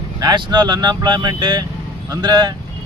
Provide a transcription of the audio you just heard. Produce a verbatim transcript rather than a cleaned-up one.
National unemployment day ಅಂದರೆ.